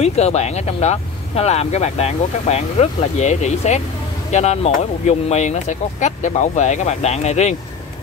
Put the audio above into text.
Cơ bản ở trong đó, nó làm cái bạc đạn của các bạn rất là dễ rỉ sét. Cho nên mỗi một vùng miền nó sẽ có cách để bảo vệ cái bạc đạn này riêng.